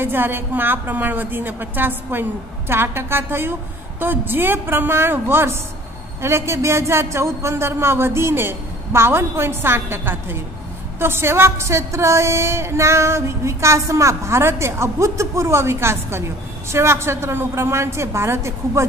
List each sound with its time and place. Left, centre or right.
0.0 s a woman's voice: right